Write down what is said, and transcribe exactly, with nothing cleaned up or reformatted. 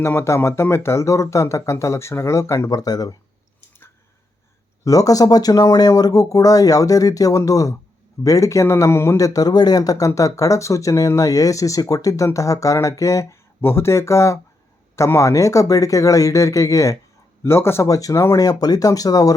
ಭಿನ್ನಮತ ಮತ್ತೊಮ್ಮೆ ತಲೆದೋರುತ್ತಾ ಅಂತಕ್ಕಂಥ ಲಕ್ಷಣಗಳು ಕಂಡು ಬರ್ತಾ ಇದ್ದಾವೆ. ಲೋಕಸಭಾ ಚುನಾವಣೆಯವರೆಗೂ ಕೂಡ ಯಾವುದೇ ರೀತಿಯ ಒಂದು ಬೇಡಿಕೆಯನ್ನು ನಮ್ಮ ಮುಂದೆ ತರಬೇಡಿ ಅಂತಕ್ಕಂಥ ಖಡಕ್ ಸೂಚನೆಯನ್ನು A I C C ಕೊಟ್ಟಿದ್ದಂತಹ ಕಾರಣಕ್ಕೆ ಬಹುತೇಕ ತಮ್ಮ ಅನೇಕ ಬೇಡಿಕೆಗಳ ಈಡೇರಿಕೆಗೆ ಲೋಕಸಭಾ ಚುನಾವಣೆಯ ಫಲಿತಾಂಶದವರೆಗೂ.